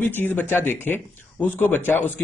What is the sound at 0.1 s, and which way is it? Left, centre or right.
A man's voice, left.